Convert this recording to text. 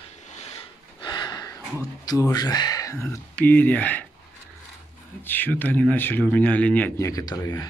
Вот тоже перья. Что-то они начали у меня линять некоторые.